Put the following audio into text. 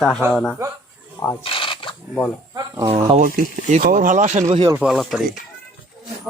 আসা হয় না। আচ্ছা, বলো, খবর কি? এই খবর ভালো। আসেন, বসি অল্প আলাপ করি।